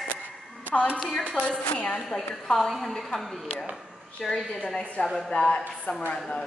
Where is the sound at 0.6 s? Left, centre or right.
Left.